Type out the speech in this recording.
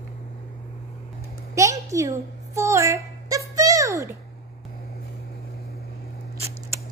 Thank you for the food.